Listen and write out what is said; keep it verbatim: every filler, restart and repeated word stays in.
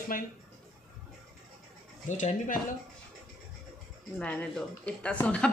Smile. दो चैन भी पहन लो। मैंने दो इतना सोना।